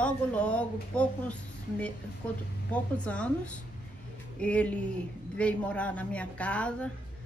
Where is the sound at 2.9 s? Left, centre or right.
Centre.